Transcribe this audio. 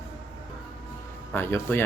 ยกตัวอย่าง